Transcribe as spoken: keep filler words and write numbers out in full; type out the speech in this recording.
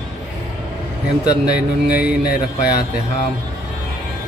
Hem tan nei nun ngai nei ra paya te ham.